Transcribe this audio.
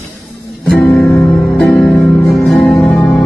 (no speech)